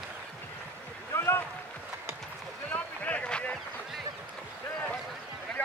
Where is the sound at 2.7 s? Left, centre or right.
Centre.